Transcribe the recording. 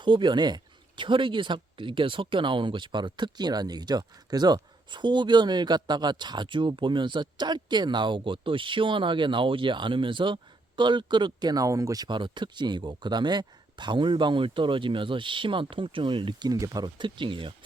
소변에 혈액이 이렇게 섞여 나오는 것이 바로 특징이라는 얘기죠. 그래서 소변을 갖다가 자주 보면서 짧게 나오고 또 시원하게 나오지 않으면서 껄끄럽게 나오는 것이 바로 특징이고, 그 다음에 방울방울 떨어지면서 심한 통증을 느끼는 게 바로 특징이에요.